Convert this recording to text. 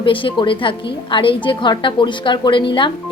বেশি করে থাকি। আর এই যে ঘরটা পরিষ্কার করে নিলাম।